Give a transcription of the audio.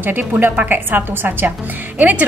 Jadi Bunda pakai satu saja. Ini.